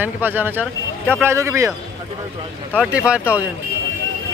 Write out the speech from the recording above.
के पास जाना चाह रहा। क्या प्राइस होगी भैया? 35,000।